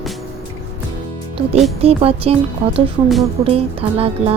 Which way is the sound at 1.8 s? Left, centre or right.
Right.